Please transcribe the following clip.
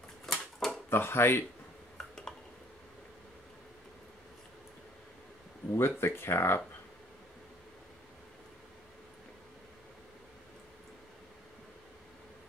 The height with the cap.